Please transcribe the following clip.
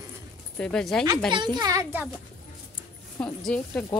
তো এবার যাই বাড়িতে। যে একটা।